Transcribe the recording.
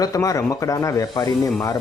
સુરતમાં રમકડાના વેપારીને માર.